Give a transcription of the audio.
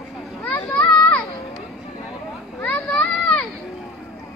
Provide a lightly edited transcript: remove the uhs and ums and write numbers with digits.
Mamãe! Mamãe!